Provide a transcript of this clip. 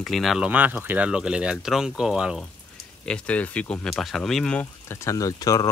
Inclinarlo más o girar lo que le dé al tronco o algo. Este del ficus me pasa lo mismo, está echando el chorro.